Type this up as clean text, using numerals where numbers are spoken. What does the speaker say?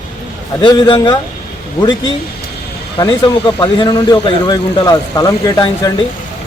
అదేవిధంగా గుడికి కనీసం ఒక 15 నుండి ఒక 20 గుంటల స్థలం కేటాయించండి.